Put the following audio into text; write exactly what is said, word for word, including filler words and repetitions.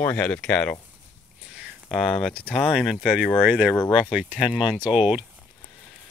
More head of cattle. Um, at the time in February, they were roughly ten months old.